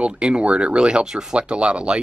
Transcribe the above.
Inward, it really helps reflect a lot of light.